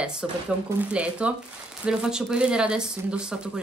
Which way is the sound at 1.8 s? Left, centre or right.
Centre.